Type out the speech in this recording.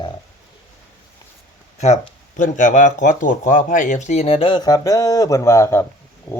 ครับ เพิ่นก็ว่าขอโทษขออภัย FC แหน่เด้อครับ เด้อ เพิ่นว่าครับ โอ